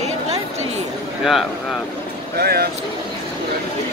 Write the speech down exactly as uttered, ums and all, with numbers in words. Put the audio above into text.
Je blijft hier. Ja, we gaan. Ja, ja.